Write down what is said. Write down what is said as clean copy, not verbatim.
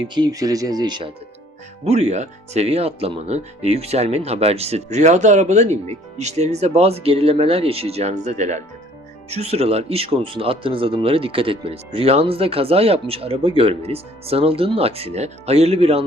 Mevkiye yükseleceğinize işaret eder. Bu rüya seviye atlamanın ve yükselmenin habercisidir. Rüyada arabadan inmek işlerinizde bazı gerilemeler yaşayacağınıza delalet eder. Şu sıralar iş konusunda attığınız adımlara dikkat etmeniz. Rüyanızda kaza yapmış araba görmeniz sanıldığının aksine hayırlı bir anlam.